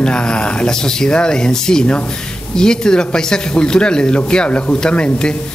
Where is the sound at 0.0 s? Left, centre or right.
Centre.